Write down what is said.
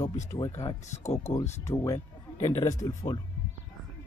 Job is to work hard, score goals, do well, then the rest will follow.